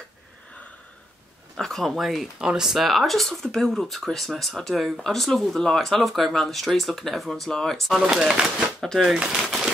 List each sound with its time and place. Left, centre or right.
1.6 s speech: centre
2.0 s speech: centre
2.3 s speech: centre
2.9 s speech: centre
7.9 s speech: centre
9.3 s speech: centre